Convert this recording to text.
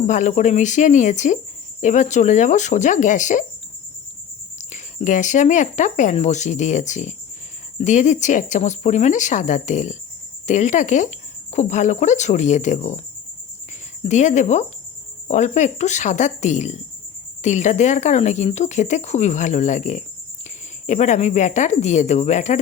ভালো করে মিশিয়ে নিয়েছি। এবার চলে যাব সোজা গ্যাসে। গ্যাসে আমি একটা প্যান বসিয়ে দিয়েছি। দিয়ে দিচ্ছি 1 চামচ পরিমাণে সাদা তেল। তেলটাকে খুব ভালো করে ছড়িয়ে দেব। দিয়ে দেব অল্প একটু সাদা তিল। তিলটা দেওয়ার কারণে কিন্তু খেতে খুবই ভালো লাগে। এবার আমি ব্যাটার দিয়ে দেবো। ব্যাটার।